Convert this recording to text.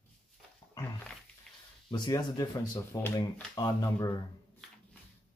But see, that's the difference of folding odd number.